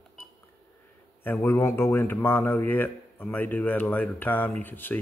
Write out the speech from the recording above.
And we won't go into mono yet. I may do at a later time. You can see